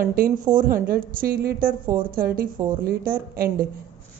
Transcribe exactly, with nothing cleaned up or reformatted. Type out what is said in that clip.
Contain four hundred three litre, four thirty four litre and.